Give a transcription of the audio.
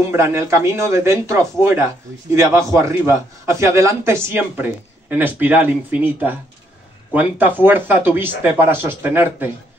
Alumbran el camino de dentro a fuera y de abajo arriba, hacia adelante siempre, en espiral infinita. Cuánta fuerza tuviste para sostenerte.